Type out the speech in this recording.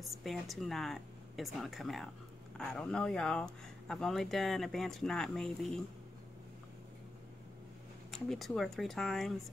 This Bantu knot is going to come out. I don't know, y'all. I've only done a Bantu knot maybe 2 or 3 times.